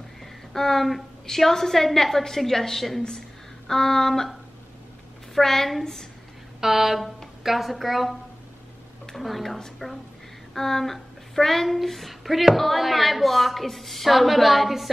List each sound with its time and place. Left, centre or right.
0.2 s a sound: centre
1.2 s a woman's voice: centre
5.3 s a woman's voice: centre
6.6 s a woman's voice: centre